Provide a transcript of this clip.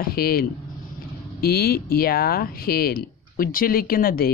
Hail, E യാ hail, ഉജ്ജ്വലിക്കുന്ന ദൈവം.